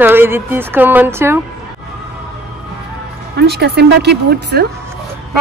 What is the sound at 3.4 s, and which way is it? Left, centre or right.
Speech, right.